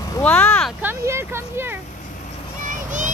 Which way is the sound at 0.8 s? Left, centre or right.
Centre.